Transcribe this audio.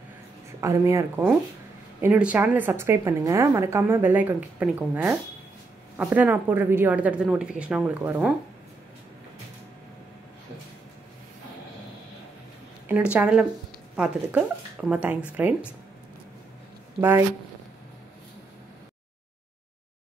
அருமையாக இருக்கும். என்னோடய சேனலை சப்ஸ்கிரைப் பண்ணுங்கள், மறக்காமல் bell icon click பண்ணிக்கோங்க. அப்போ தான் நான் போடுற வீடியோ அடுத்தடுத்த நோட்டிஃபிகேஷனாக உங்களுக்கு வரும். என்னோடய சேனலை பார்த்ததுக்கு ரொம்ப thanks friends. பாய்.